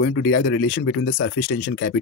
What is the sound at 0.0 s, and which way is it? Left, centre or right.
Speech, left.